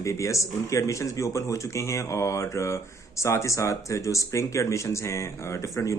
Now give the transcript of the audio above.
MBBS, उनके admissions भी open हो चुके हैं और साथ ही साथ जो स्प्रिंग के एडमिशन्स हैं डिफरेंट।